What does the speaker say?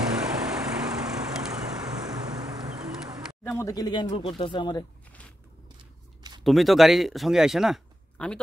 এটার মধ্যে কি লিগা ইনভলভ করতেছে আমারে? তুমি তো গাড়ির সঙ্গে আইসে না? আমি তো।